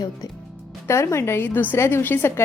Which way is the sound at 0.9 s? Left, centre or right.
Left.